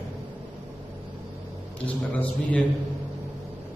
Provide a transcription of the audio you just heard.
जिसमें रस भी है।